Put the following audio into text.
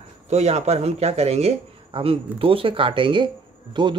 तो यहाँ पर हम क्या करेंगे, हम दो से काटेंगे, दो।